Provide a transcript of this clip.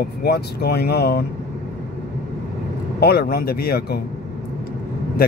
Of what's going on all around the vehicle. The